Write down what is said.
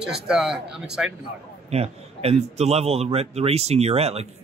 Just I'm excited about it. Yeah, and the level of the racing you're at, like.